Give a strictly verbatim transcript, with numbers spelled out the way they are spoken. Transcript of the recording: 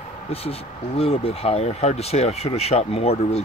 This is a little bit higher. Hard to say, I should have shot more to really